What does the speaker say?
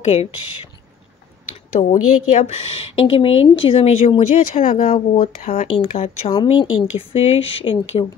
तो ये है कि अब इनकी मेन चीज़ों में जो मुझे अच्छा लगा वो था इनका चाउमीन, इनकी फ़िश, इनके।